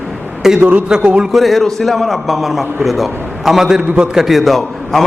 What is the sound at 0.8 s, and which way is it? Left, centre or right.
Speech, centre.